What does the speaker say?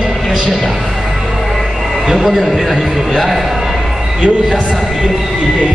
Quer chegar. Eu, quando entrei na Rede Ferroviária, eu já sabia que queria ir.